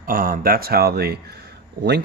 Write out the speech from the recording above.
That's how the link.